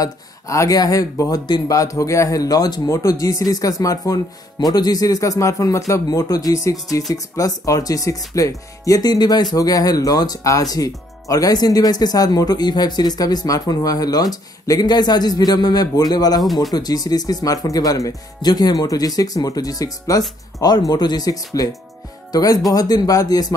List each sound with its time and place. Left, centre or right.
0.0 s speech: left
2.9 s speech: left